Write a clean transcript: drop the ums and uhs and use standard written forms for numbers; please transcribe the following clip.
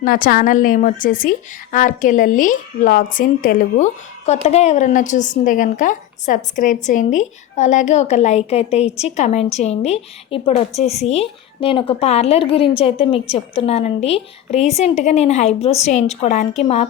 నా channel name వచ్చేసి RK Lalli vlogs in Telugu. కొత్తగా ఎవరన్నా చూస్తుంటే కనుక సబ్స్క్రైబ్ చేయండి, అలాగే ఒక లైక్ అయితే ఇచ్చి కమెంట్ చేయండి. ఇప్పుడు వచ్చేసి నేను ఒక పార్లర్ గురించి అయితే మీకు చెప్తున్నానండి. రీసెంట్గా నేను ఐబ్రోస్ చేయించుకోవడానికి మా